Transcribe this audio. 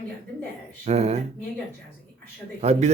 Geldim de şimdi He. niye geleceğiz? Aşağıdaki. Ha bir.